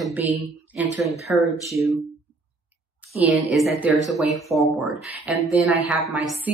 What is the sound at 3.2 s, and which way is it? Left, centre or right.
Speech, centre.